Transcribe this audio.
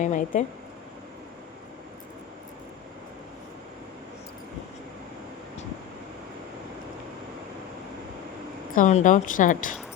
మేమైతే. Count down start.